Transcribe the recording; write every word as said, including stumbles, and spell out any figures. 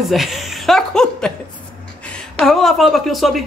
É, acontece. Mas vamos lá falar um pouquinho sobre